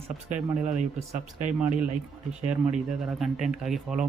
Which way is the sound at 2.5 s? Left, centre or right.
Centre.